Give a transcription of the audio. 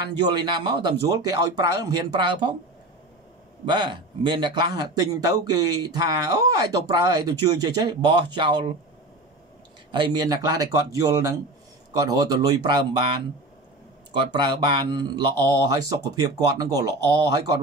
យល់ឯណាមកតែស្រួលគេឲ្យប្រើមិនហ៊ានប្រើផង។ បាទ មានអ្នកខ្លះទិញទៅគេថា អូ ឯងទៅប្រើ ឯងទៅជឿចេះចេះ បោះចោល។ ហើយមានអ្នកខ្លះដែលគាត់យល់ហ្នឹង គាត់រត់ទៅលុយប្រើមិនបាន គាត់ប្រើបានល្អ ហើយសុខភាពគាត់ហ្នឹងក៏ល្អ ហើយគាត់